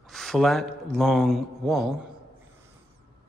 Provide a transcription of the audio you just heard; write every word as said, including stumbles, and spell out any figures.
Flat, long wall.